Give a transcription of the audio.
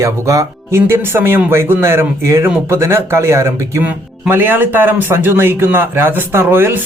ആവുക. ഇന്ത്യൻ സമയം വൈകുന്നേരം 7:30 കളി ആരംഭിക്കും. മലയാളി താരം സഞ്ജു നയിക്കുന്ന രാജസ്ഥാൻ റോയൽസ്.